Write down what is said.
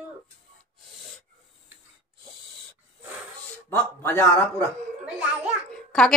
मजा आ रहा पूरा। खा के।